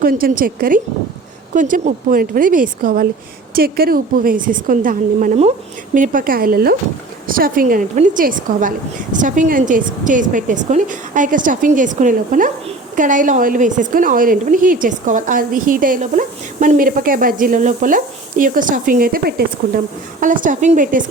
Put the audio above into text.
కొంచెం చక్కెర, కొంచెం ఉప్పు అనేటువంటిది వేసుకోవాలి. చక్కెర ఉప్పు వేసేసుకొని దాన్ని మనము మిరపకాయలలో స్టఫింగ్ అనేటువంటి చేసుకోవాలి. స్టఫింగ్ అని చేసి పెట్టేసుకొని ఆ యొక్క స్టఫింగ్ చేసుకునే లోపల కడాయిలో ఆయిల్ వేసేసుకొని ఆయిల్ అనేటువంటి హీట్ చేసుకోవాలి. అది హీట్ అయ్యే లోపల మనం మిరపకాయ బజ్జీల లోపల ఈ యొక్క స్టఫింగ్ అయితే పెట్టేసుకుంటాం. అలా స్టఫింగ్.